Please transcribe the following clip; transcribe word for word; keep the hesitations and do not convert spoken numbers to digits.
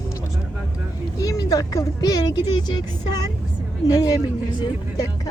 yirmi dakikalık bir yere gideceksen neye binilir? Bir dakika.